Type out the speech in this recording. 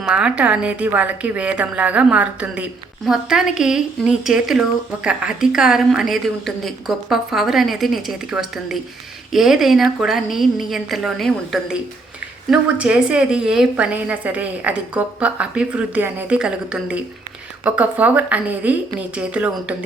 మాట అనేది వాళ్ళకి వేదంలాగా మారుతుంది. మొత్తానికి నీ చేతిలో ఒక అధికారం అనేది ఉంటుంది. గొప్ప పవర్ అనేది నీ చేతికి వస్తుంది. ఏదైనా కూడా నీ నియంతలోనే ఉంటుంది. నువ్వు చేసేది ఏ పనైనా సరే అది గొప్ప అభివృద్ధి అనేది కలుగుతుంది. ఒక పవర్ అనేది నీ చేతిలో ఉంటుంది.